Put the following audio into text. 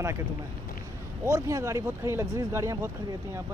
बना के तुम्हें। और भी यहाँ गाड़ी बहुत खड़ी, लग्जरीज गाड़ियाँ बहुत खड़ी रहती हैं यहाँ पर।